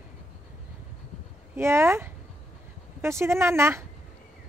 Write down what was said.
Yeah? Go see the Nana.